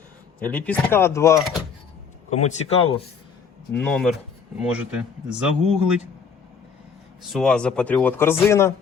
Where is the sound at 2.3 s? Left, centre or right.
Left.